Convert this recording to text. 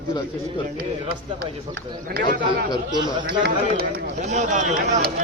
असे मी करतो. रस्ता पाहिजे फक्त. करतो ना.